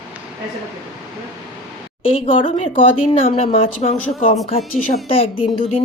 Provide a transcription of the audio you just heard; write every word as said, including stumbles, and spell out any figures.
এই গরমের কদিন না আমরা মাছ মাংস কম খাচ্ছি, সপ্তাহে একদিন দুদিন।